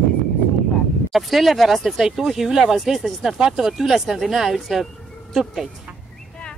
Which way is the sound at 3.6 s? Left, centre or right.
Centre.